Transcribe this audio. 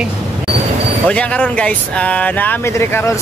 O niya karon guys, naami diri karon.